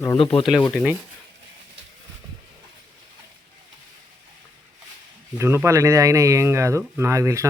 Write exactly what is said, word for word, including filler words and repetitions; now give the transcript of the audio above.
రెండు పోతులే పుట్టినాయి. జున్నుపాలు అనేది అయినా ఏం కాదు, నాకు తెలిసిన.